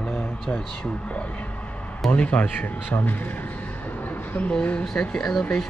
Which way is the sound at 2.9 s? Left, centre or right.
Left.